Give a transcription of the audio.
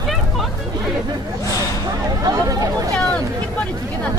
보면 흰머리 두 개나.